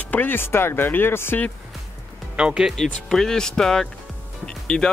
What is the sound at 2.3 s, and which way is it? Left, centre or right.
Speech, centre.